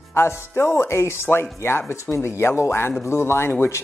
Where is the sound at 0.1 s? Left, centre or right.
Left.